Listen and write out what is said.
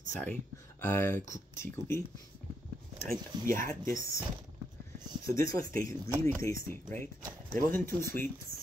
Sorry, Tea Cookie. And we had this. So this was really tasty, right? It wasn't too sweet.